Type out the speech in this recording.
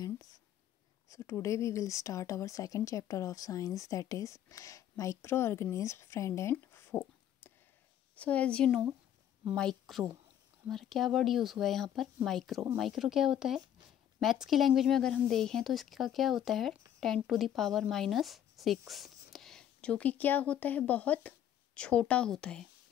So today we will start our second chapter of science, that is microorganism friend and foe. So as you know, micro, हमारा क्या word use हुआ है यहाँ पर, micro. Micro क्या होता है? मैथ्स की लैंग्वेज में अगर हम देखें तो इसका क्या होता है, 10 to the power -6, जो कि क्या होता है, बहुत छोटा होता है।